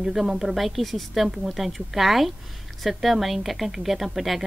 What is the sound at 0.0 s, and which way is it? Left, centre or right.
Speech, centre.